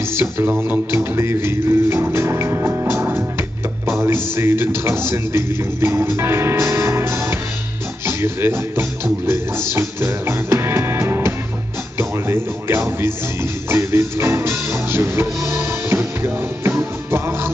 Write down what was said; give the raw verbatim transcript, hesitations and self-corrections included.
Ce plan dans toutes les villes, et t'as pas laissé de traces indélébiles. J'irai dans tous les souterrains, dans les gares visiter les trains. Je vais regarder partout.